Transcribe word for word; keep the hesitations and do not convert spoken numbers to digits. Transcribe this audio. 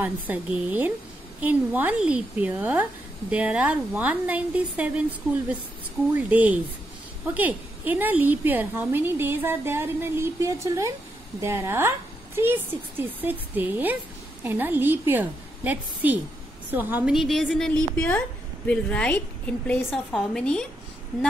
Once again, in one leap year, there are one hundred ninety-seven school, school days. Okay, in a leap year, how many days are there in a leap year, children? There are three hundred sixty-six days in a leap year. Let's see. So, how many days in a leap year? We'll write in place of how many?